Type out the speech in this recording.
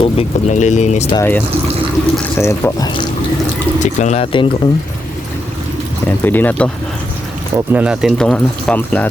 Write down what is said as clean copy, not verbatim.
Tubig pag naglilinis tayo. So ayan po. Check lang natin kung ayan, pwede na to. Off na natin tong pump natin.